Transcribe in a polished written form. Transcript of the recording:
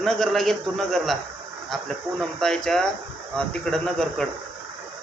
नगरला गेलतो, नगरला आपल्या पूनम ताईच्या तिकडं नगरकडं.